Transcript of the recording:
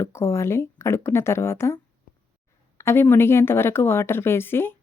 కడుక్కోవాలి. కడుక్కున్న తర్వాత అవి మునిగేంత వరకు వాటర్ వేసి.